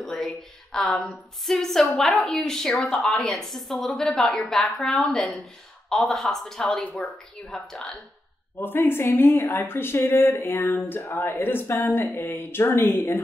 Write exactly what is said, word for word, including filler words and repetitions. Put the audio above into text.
Um, Sue, so why don't you share with the audience just a little bit about your background and all the hospitality work you have done? Well, thanks, Amy. I appreciate it. And uh, it has been a journey in